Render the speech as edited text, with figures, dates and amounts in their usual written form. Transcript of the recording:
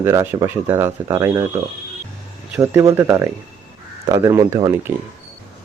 আশেপাশে যারা আছে তারাই নয় তো? সত্যি বলতে তারাই, তাদের মধ্যে অনেকেই।